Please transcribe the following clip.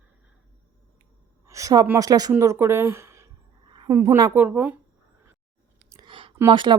সব মশলা সুন্দর করে ভুনা করব। মশলা।